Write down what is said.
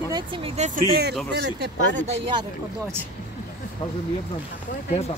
Reci mi gde se dele te pare da i ja reko dođem. Kaže mi jedna deda.